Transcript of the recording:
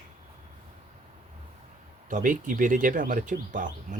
তবেই কি বেড়ে যাবে আমার হচ্ছে বাহু, মানে।